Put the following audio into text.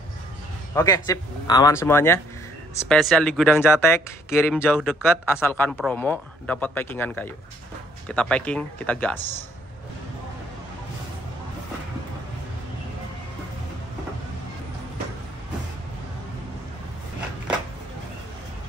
Oke, sip, aman semuanya. Spesial di Gudang Jatek, kirim jauh dekat asalkan promo, dapat packingan kayu. Kita packing, kita gas.